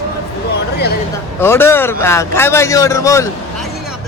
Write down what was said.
Order काय पाहिजे order बोल.